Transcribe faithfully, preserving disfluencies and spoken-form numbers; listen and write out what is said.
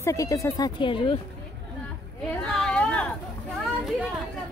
सकेको छ साथीहरू।